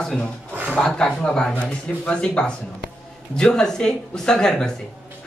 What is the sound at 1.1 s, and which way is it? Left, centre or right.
Speech, left.